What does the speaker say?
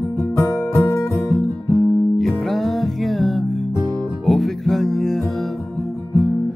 Je vraagt je af of ik van je hou.